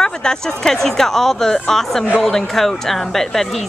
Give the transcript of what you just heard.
But that's just because he's got all the awesome golden coat, but